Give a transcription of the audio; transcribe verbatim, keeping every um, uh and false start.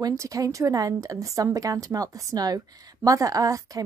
Winter came to an end and the sun began to melt the snow. Mother Earth came.